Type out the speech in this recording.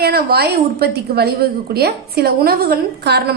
வாயு உற்பத்திக்கு வழிவகுக்கக்கூடிய சில உணவுகளும் காரணம்.